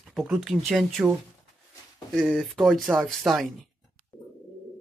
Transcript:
Po krótkim cięciu w kojcach w stajni.